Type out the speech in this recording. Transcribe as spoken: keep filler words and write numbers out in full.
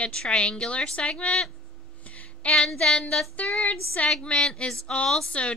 A triangular segment. And then the third segment is also